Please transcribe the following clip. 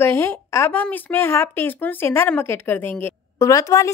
गए हैं। अब हम इसमें हाफ टी स्पून सेंधा नमक ऐड कर देंगे। व्रत वाली।